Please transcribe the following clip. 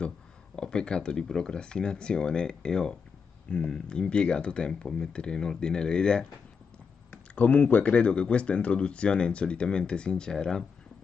Ho peccato di procrastinazione e ho impiegato tempo a mettere in ordine le idee. Comunque credo che questa introduzione insolitamente sincera